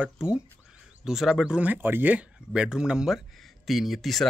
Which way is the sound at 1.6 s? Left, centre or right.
Right.